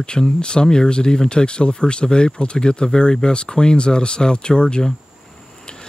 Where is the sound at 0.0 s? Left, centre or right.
Left.